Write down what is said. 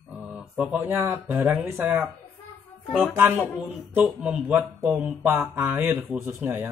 Pokoknya barang ini saya pelekan untuk membuat pompa air khususnya ya.